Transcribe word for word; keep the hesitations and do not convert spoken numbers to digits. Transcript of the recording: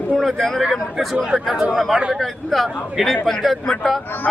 ಸಂಪೂರ್ಣ ಜನರಿಗೆ ಮುಟ್ಟಿಸುವಂತ ಕೆಲಸವನ್ನು ಮಾಡಬೇಕಾದ್ರಿಂದ ಇಡೀ ಪಂಚಾಯತ್ ಮಟ್ಟ.